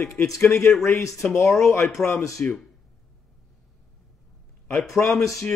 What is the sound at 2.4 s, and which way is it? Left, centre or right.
Speech, left.